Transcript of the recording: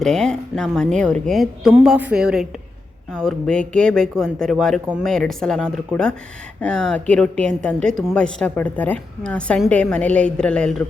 ನಮ್ಮ ಮನೆಯವ್ರಿಗೆ ತುಂಬ ಫೇವ್ರೇಟ್, ಅವ್ರಿಗೆ ಬೇಕೇ ಬೇಕು ಅಂತಾರೆ. ವಾರಕ್ಕೊಮ್ಮೆ ಎರಡು ಸಲನಾದರೂ ಕೂಡ ಅಕ್ಕಿ ರೊಟ್ಟಿ ಅಂತಂದರೆ ತುಂಬ ಇಷ್ಟಪಡ್ತಾರೆ. ಸಂಡೇ ಮನೇಲೇ ಇದ್ರಲ್ಲ ಎಲ್ಲರೂ.